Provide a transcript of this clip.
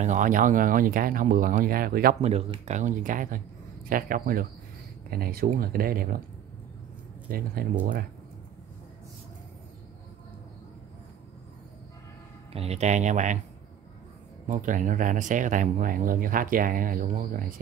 Ngõ nhỏ ngõ như cái nó không bự bằng ngón như cái, cái gốc mới được, cả ngón như cái thôi, sát gốc mới được. Cái này xuống là cái đế đẹp lắm, đế nó thấy nó bủa ra. Cái này cái tre nha bạn, mốt chỗ này nó ra nó xé cái tay các bạn lên cái tháp vai này luôn, mốt chỗ này.